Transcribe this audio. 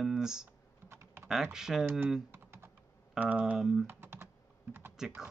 Action.